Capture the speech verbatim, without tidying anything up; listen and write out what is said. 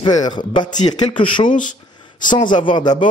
Bâtir quelque chose sans avoir d'abord.